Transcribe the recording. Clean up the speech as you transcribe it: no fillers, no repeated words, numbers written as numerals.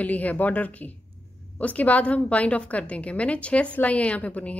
मिली है बॉर्डर की। उसके बाद हम बाइंड ऑफ कर देंगे। मैंने 6 सिलाइयाँ यहाँ पे बुनी।